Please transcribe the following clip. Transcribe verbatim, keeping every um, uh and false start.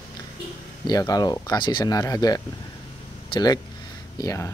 Ya kalau kasih senar agak jelek ya.